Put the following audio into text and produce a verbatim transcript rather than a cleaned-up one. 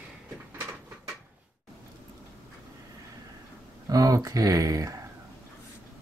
Okay.